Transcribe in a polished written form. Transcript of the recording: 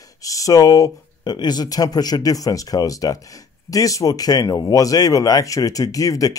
So is a temperature difference caused that. This volcano was able actually to give the